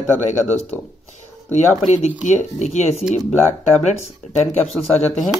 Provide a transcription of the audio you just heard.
बेहतर रहेगा दोस्तों। तो यहाँ पर ये दिखती है, देखिए ऐसी black tablets 10 capsules आ जाते हैं।